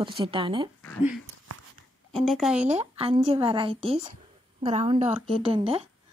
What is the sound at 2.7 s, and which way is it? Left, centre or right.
Speech, centre.